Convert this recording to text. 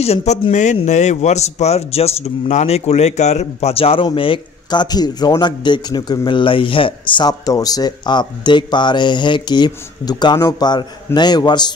जनपद में नए वर्ष पर जश्न मनाने को लेकर बाजारों में काफ़ी रौनक देखने को मिल रही है। साफ तौर से आप देख पा रहे हैं कि दुकानों पर नए वर्ष।